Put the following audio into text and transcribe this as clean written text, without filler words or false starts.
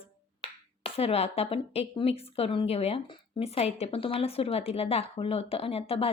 सर्व आता आपण एक मिक्स करून घेऊया. मी साहित्य पण तुम्हाला सुरुवातीला दाखवलं होतं आणि आता.